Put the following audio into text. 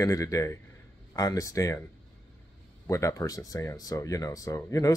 End of the day, I understand what that person's saying. So, you know,